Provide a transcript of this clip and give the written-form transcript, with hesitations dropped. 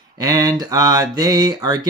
And they are